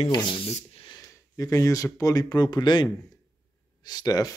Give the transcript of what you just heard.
Single-handed, you can use a polypropylene staff.